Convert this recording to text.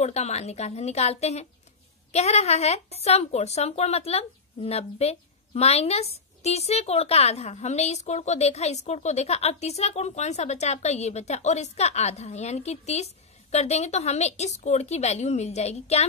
कोण का मान निकालना, निकालते हैं। कह रहा है समकोण, समकोण मतलब 90 माइनस तीसरे कोण का आधा। हमने इस कोण को देखा, इस कोण को देखा, अब तीसरा कोण कौन सा बचा आपका, ये बचा, और इसका आधा यानी कि 30 कर देंगे तो हमें इस कोण की वैल्यू मिल जाएगी। क्या?